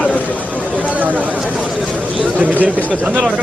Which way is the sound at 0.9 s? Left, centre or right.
Right.